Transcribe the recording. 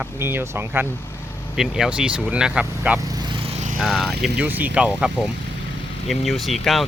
มีอยู่2คันเป็น L40 นะครับกับMU49 ครับผม MU49